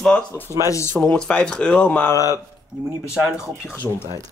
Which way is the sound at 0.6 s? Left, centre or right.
Left.